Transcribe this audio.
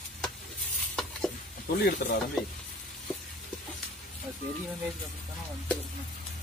சொல்லி எடுத்துடுறா தம்பி. பெரிய வெங்காயத்துக்கு அப்படித்தானே வந்து இருக்கணும்.